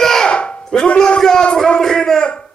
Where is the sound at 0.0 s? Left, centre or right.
Centre.